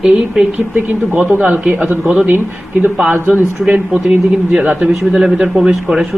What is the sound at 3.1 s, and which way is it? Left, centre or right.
Speech, right.